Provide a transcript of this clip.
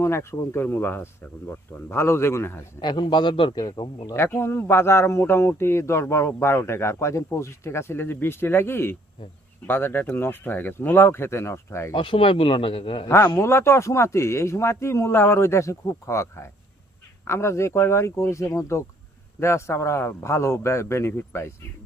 100 মণ করে মূলা হচ্ছে এখন বর্তমান, ভালো যেগুলো আছে। এখন বাজার দর কিরকম মূলা? এখন বাজার মোটামুটি 10-12 টাকা, আর কয়েকদিন 25 টাকা ছিল যে বৃষ্টি লাগি বাজারটা একটু নষ্ট হয়ে গেছে, মূলাও খেতে নষ্ট হয়ে গেছে। অসময় মূলা না কাকা? হ্যাঁ, মূলা তো অসময়াতেই, এই সময়তেই মূলা আবার ওই দেশে খুব খাওয়া খায়। আমরা যে কয়বারই করেছি মধ্যে দেখা যাচ্ছে আমরা ভালো বেনিফিট পাইছি।